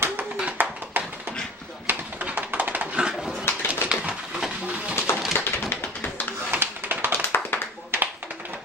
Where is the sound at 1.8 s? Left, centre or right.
Right.